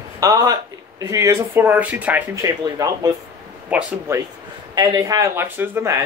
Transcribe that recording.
He is a former RC Tag Team Champion, believe it or not, with Wesley Blake. And they had Lex as the man.